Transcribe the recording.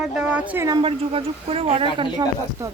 দেওয়া আছে, এই নাম্বারে যোগাযোগ করে অর্ডার কনফার্ম করতে হবে।